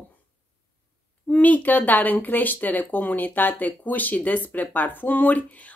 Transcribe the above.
mică, dar în creștere comunitate cu și despre parfumuri.